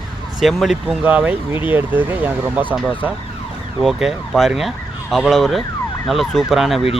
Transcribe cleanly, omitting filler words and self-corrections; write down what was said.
செம்மொழி பூங்காவை வீடியோ எடுத்ததுக்கு எனக்கு ரொம்ப சந்தோஷம். ஓகே, பாருங்கள், அவ்வளோ ஒரு நல்ல சூப்பரான வீடியோ.